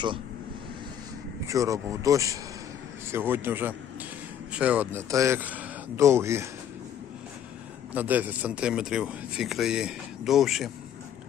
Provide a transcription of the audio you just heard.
Вчора був дощ, сьогодні вже ще одне. Так як довгі на 10 см ці краї довші.